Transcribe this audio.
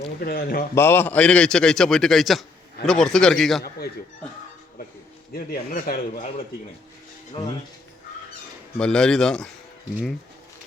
ബാവാ, അതിന് കഴിച്ച കഴിച്ച പോയിട്ട് കഴിച്ച. ഇവിടെ പുറത്തേക്ക് ഇറക്കിക്ക. ബല്ലാരി ഇതാ.